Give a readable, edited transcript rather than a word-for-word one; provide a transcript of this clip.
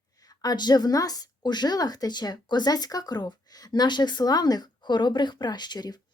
Адже в нас у жилах тече козацька кров наших славних хоробрих пращурів.